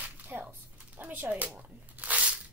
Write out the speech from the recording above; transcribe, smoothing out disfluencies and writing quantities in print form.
Pills. Let me show you one.